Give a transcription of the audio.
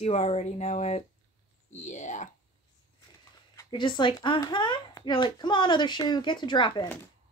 You already know it. Yeah. You're just like, uh-huh. You're like, come on, other shoe, get to dropping.